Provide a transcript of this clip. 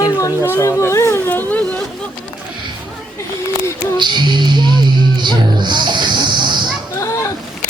Jesus.